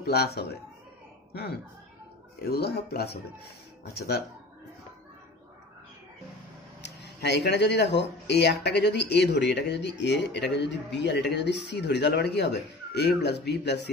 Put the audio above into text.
Plus হবে। এগুলো সব প্লাস হবে। আচ্ছা, হ্যাঁ, এখানে যদি দেখো, এই একটাকে যদি এ ধরি, এটাকে যদি এ, এটাকে যদি বি আর এটাকে যদি সি ধরি, তাহলে পরে কি হবে? A plus B plus C।